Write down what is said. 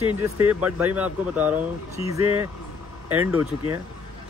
Changes थे, but भाई मैं आपको बता रहा हूँ चीज़ें एंड हो चुकी हैं।